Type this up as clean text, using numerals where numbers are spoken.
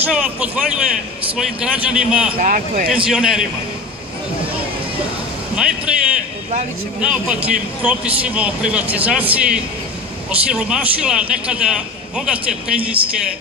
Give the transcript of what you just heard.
Država podvaljuje svojim građanima, penzionerima. Najpre je naopakim propisima o privatizaciji osiromašila nekada bogate penzijske